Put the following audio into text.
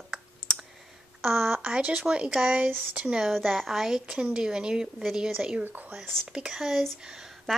I just want you guys to know that I can do any video that you request because